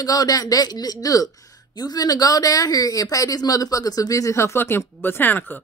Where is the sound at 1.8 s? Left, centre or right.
Left.